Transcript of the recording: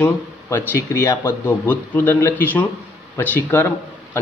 પછી ક્રિયાપદનું ભૂતકૃદંત લખીશું, પછી કર્મ.